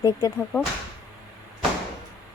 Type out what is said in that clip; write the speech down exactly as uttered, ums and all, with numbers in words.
দেখতে থাকো।